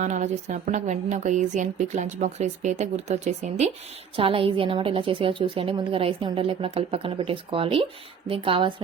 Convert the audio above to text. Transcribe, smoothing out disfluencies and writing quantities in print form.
అని ఆలోచిస్తున్నప్పుడు నాకు వెంటనే ఒక easy and quick lunch box recipe అయితే గుర్తొచ్చేసింది. చాలా ఈజీ అన్నమాట. ఇలా చేసేలా చూసేయండి. ముందుగా రైస్ని ఉండలేకుండా కలిపి పక్కన పెట్టేసుకోవాలి. దీనికి కావాల్సిన